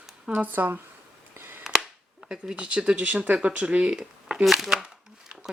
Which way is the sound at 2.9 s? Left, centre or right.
Right.